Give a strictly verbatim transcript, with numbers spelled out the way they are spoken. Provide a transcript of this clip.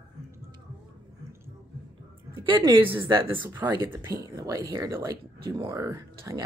The good news is that this will probably get the paint and the white hair to like do more tongue out.